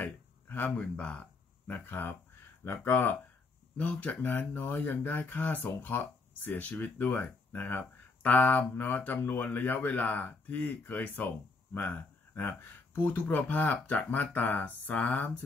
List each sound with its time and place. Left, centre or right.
0.0 s a sound: left
1.9 s speech: left
12.4 s speech: left